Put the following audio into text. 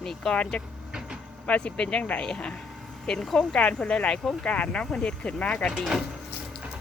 นี่ก่อนจะ ว่าสิเป็นจังไดค่ะ เห็นโครงการเพิ่นหลาย ๆ โครงการเนาะเพิ่นเฮ็ดขึ้นมาก็ดี